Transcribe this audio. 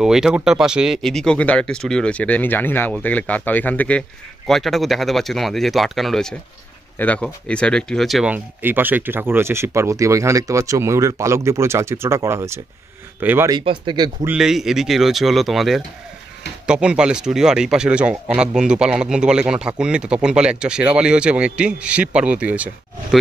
তো এই ঠাকুরটার পাশে এদিকেও কিন্তু আরেকটি স্টুডিও রয়েছে, এটা আমি জানি না বলতে গেলে কার, তাও এখান থেকে কয়েকটা ঠাকুর দেখাতে পারছি তোমাদের, যেহেতু আটকানো রয়েছে। এ দেখো এই সাইডে একটি হয়েছে এবং এই পাশে একটি ঠাকুর রয়েছে শিব পার্বতী, এবং এখানে দেখতে পাচ্ছ ময়ূরের পালক দিয়ে পুরো চালচিত্রটা করা হয়েছে। তো এবার এই পাশ থেকে ঘুরলেই এদিকেই রয়েছে হলো তোমাদের তপন পালের স্টুডিও, আর এই পাশে রয়েছে অনাথ বন্ধু পাল। অনাথ বন্ধু পালে কোনো ঠাকুর নেই, তো তপন পালে একটা শেরাবালি হয়েছে এবং একটি শিব পার্বতী হয়েছে। তো।